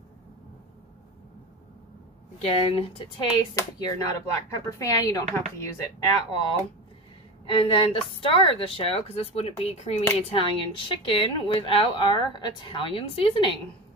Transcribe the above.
Again, to taste. If you're not a black pepper fan, you don't have to use it at all. And then the star of the show, because this wouldn't be creamy Italian chicken without our Italian seasoning.